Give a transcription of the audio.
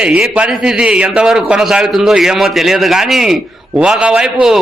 ఈ పరిస్థితి ఎంతవరకు కొనసాగుతుందో ఏమో తెలియదు. కానీ ఒకవైపు